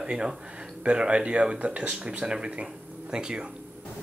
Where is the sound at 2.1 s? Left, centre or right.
Right.